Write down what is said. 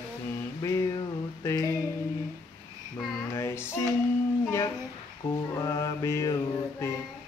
Beauty, mừng ngày sinh nhật của Beauty.